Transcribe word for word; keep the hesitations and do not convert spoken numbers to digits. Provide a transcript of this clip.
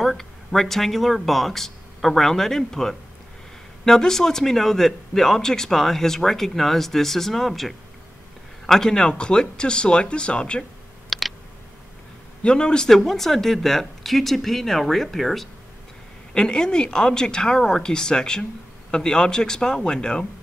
Dark rectangular box around that input. Now this lets me know that the Object Spy has recognized this as an object. I can now click to select this object. You'll notice that once I did that, Q T P now reappears, and in the Object Hierarchy section of the Object Spy window,